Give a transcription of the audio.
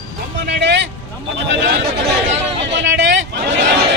ನಮ್ಮ ನಡೆ, ನಮ್ಮ ನಡೆ.